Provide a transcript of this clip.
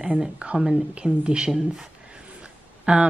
And common conditions.